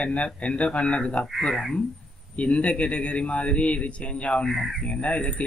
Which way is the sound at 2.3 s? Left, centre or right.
Left.